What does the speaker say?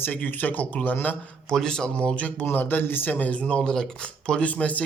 Meslek Yüksekokullarına polis alımı olacak. Bunlar da lise mezunu olarak. Polis meslek